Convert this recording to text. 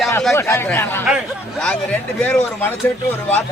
தான் கேக்குறேன். நாங்க ரெண்டு பேரும் ஒரு மனசு விட்டு ஒரு வார்த்தை.